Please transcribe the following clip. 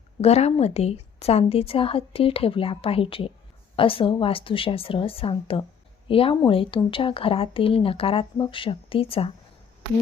घरामध्ये चांदीचा हत्ती ठेवला पाहिजे असं वास्तुशास्त्र सांगतं. यामुळे तुमच्या घरातील नकारात्मक शक्तीचा.